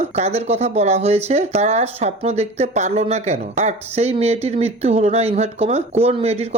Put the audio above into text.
কাদের কথা বলা হয়েছে? তারা আর স্বপ্ন দেখতে পারলো না কেন? 8, সেই মেয়েটির মৃত্যু হলো না ইনভার্ট কমা, কোন মেয়েটির?